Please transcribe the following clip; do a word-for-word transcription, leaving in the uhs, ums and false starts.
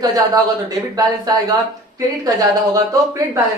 का ज्यादा होगा तो डेबिट बैलेंस आएगा, क्रेडिट का ज्यादा होगा तो क्रेडिट बैलेंस।